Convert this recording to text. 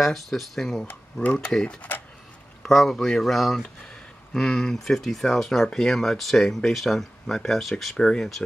Fast this thing will rotate, probably around 50,000 RPM, I'd say, based on my past experiences.